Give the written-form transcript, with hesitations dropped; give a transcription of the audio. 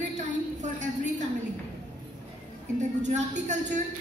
Time for every family. In the Gujarati culture,